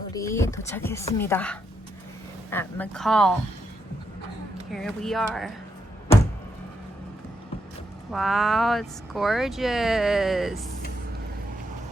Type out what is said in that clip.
우리 도착했습니다. At McCall. Here we are. Wow, it's gorgeous.